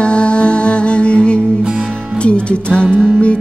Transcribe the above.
ที่จะทำให้